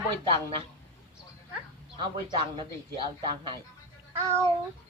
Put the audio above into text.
บ่ตังนะ เอาบ่ตังนะ พี่สิเอาตังให้ เอา